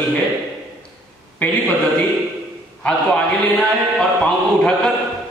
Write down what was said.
है। पहली पद्धति, हाथ को आगे लेना है और पांव को उठाकर।